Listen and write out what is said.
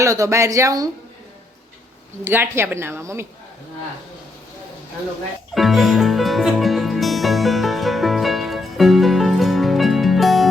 ચાલો તો બહાર જાઉં ગાંઠિયા બનાવવા મમ્મી. હા, હાલો.